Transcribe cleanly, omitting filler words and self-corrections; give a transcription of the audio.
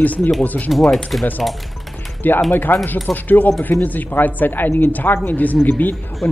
Die russischen Hoheitsgewässer. Der amerikanische Zerstörer befindet sich bereits seit einigen Tagen in diesem Gebiet und